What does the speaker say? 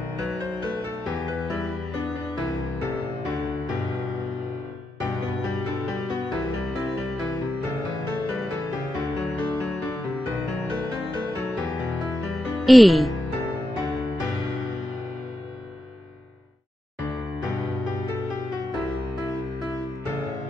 E.